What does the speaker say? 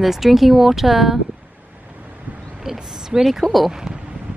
There's drinking water. It's really cool.